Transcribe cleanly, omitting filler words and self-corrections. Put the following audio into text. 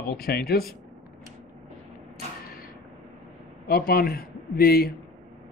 Changes. Up on the